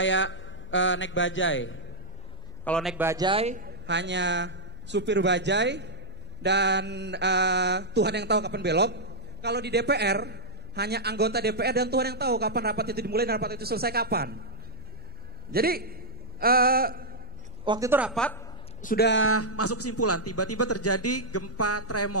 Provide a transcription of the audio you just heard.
Kayak naik bajai. Kalau naik bajai hanya supir bajai dan Tuhan yang tahu kapan belok. Kalau di DPR hanya anggota DPR dan Tuhan yang tahu kapan rapat itu dimulai dan rapat itu selesai kapan. Jadi waktu itu rapat sudah masuk kesimpulan, tiba-tiba terjadi gempa tremor.